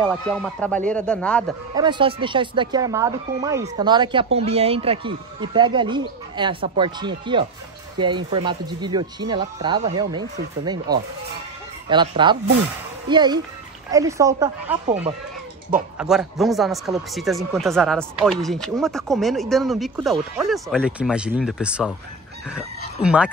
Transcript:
Que é uma trabalheira danada, é mais fácil deixar isso daqui armado com uma isca. Na hora que a pombinha entra aqui e pega ali essa portinha aqui, ó, que é em formato de guilhotina, ela trava realmente, vocês estão vendo? Ó, ela trava, bum! E aí ele solta a pomba. Bom, agora vamos lá nas calopsitas enquanto as araras... Olha, gente, uma tá comendo e dando no bico da outra. Olha só. Olha que imagem linda, pessoal. O Max